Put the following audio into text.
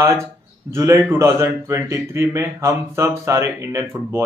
आज जुलाई 2023 में हम सब सारे इंडियन फुटबॉल।